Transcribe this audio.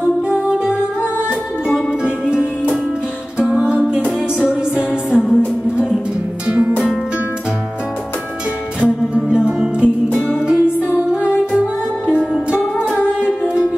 Đau đớn một mình, có kẻ dối gian sao hơn hạnh phúc. Thật lòng tình nhau thì sao ai nói đừng có ai gần.